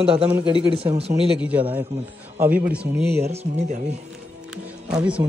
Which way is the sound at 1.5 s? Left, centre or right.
Centre.